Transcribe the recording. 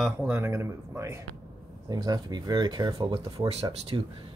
Hold on, I'm going to move my things. I have to be very careful with the forceps too.